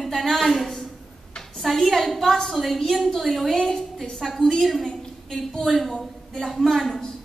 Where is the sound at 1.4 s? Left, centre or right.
Centre.